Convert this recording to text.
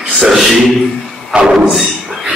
Să și auzi.